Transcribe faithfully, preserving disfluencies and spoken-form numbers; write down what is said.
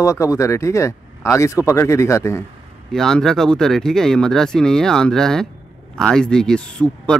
हुआ कबूतर है, ठीक है। आगे इसको पकड़ के दिखाते हैं। ये आंध्रा कबूतर है, ठीक है, ये मद्रासी नहीं है, आंध्रा है। आइज देखिए, सुपर।